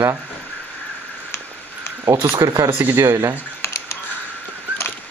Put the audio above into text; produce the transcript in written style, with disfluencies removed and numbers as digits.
30-40 arası gidiyor öyle.